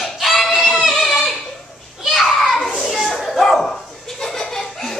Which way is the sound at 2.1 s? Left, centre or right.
Centre.